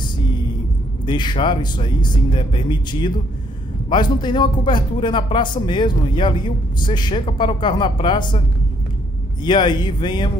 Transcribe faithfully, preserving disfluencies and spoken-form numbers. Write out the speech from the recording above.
Se deixaram isso aí, se ainda é permitido, mas não tem nenhuma cobertura, é na praça mesmo. E ali você chega para o carro na praça e aí vem.